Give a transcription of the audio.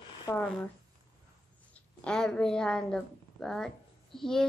Farmer. Every time the but he.